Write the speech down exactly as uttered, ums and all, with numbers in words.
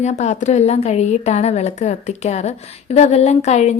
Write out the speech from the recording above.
ഞാൻ പാത്രമെല്ലാം കഴുകിയിട്ടാണ് വിളക്ക് കത്തിക്കാറ്. ഇതതെല്ലാം കഴിഞ്ഞ്.